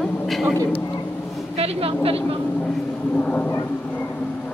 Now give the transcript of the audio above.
Okay. Fertig machen, fertig machen.